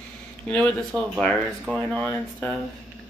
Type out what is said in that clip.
You know, with this whole virus going on and stuff.